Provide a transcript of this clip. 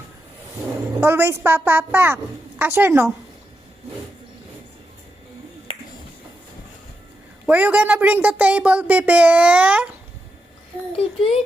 Always pa, pa, pa. Asher, no? Where you gonna bring the table, baby?